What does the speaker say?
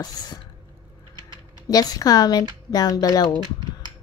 Just comment down below.